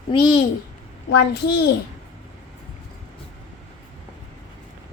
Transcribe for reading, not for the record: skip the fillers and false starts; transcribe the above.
V วันที่